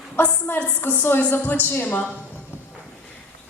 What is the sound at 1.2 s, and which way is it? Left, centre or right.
Speech, left.